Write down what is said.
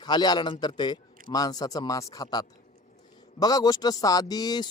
खाली आल्यानंतर ते माणसाचं मांस खातात. बघा, गोष्ट साधी.